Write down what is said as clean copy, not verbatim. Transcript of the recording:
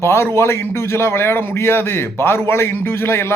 பாருவால இண்டிவிஜுவலா விளையாட முடியாது. பாருவால இண்டிவிஜுவலா எல்லா